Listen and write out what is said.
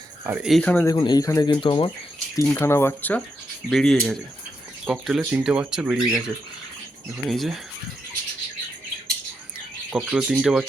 আর এইখানে দেখুন, এইখানে কিন্তু আমার তিনখানা বাচ্চা বেরিয়ে গেছে, ককটেলে তিনটে বাচ্চা বেরিয়ে গেছে। দেখুন এই যে ককটেলে তিনটে বাচ্চা।